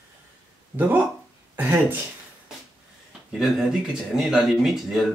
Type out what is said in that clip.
دابا هادي، إذا هادي كتعني la limite ديال.